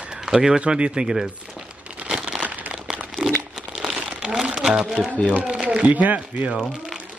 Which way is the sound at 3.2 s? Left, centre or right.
Centre.